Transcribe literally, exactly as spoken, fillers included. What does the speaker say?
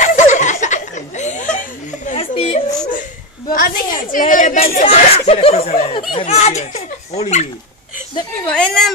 Ezt így. Lejjebb. Gyere közelebb, ne bűjjön. Oli! De mi van? Én nem.